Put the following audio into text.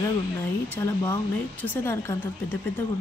ఉన్నాయి, చాలా బాగున్నాయి. చూసేదానికి అంత పెద్ద పెద్దగా.